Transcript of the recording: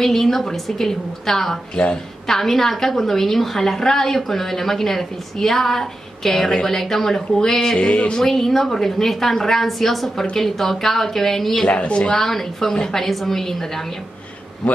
Lindo porque sé que les gustaba. Claro. También acá cuando vinimos a las radios con lo de la máquina de la felicidad, que recolectamos los juguetes, muy lindo porque los nenes estaban re ansiosos porque les tocaba, que venían, que jugaban, y fue una experiencia muy linda también.